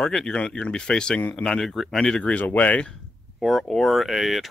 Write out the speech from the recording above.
Target, you're gonna be facing 90 degrees away, or a